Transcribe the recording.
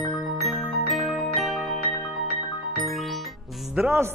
Здравствуйте!